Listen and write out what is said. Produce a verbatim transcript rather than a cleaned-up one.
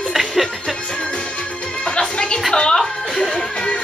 I've lost my guitar.